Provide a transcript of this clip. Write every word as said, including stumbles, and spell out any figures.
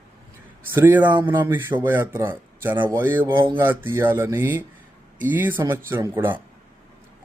శ్రీరామనవమి శోభయాత్ర చాలా వైభవంగా తీయాలని ఈ సంవత్సరం కూడా.